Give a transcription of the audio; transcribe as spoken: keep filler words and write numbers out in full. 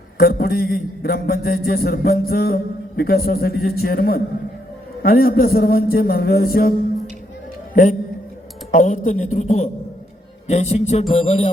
करपुडी ग्रामपंचायतचे सरपंच, विकास सोसायटीचे चेअरमन आणि आपल्या सर्वांचे मार्गदर्शक, एक आवडतं नेतृत्व जयसिंग शेठ भोगाडे.